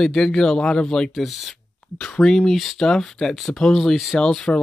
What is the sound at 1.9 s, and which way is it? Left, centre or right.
Speech, centre.